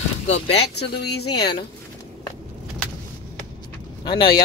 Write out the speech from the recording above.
Go back to Louisiana. I know you all.